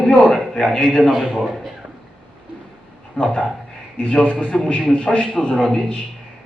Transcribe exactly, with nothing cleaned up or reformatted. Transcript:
Biorę, to ja nie idę na wybory. No tak. I w związku z tym musimy coś tu zrobić.